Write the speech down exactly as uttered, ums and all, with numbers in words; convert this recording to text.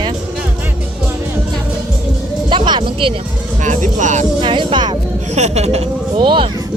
จักบาทมึงกินเนี่ย ห้าสิบบาท ห้าสิบบาท โอ้